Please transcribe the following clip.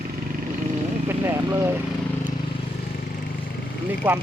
อื้อหือเป็นแหนมเลย มีความ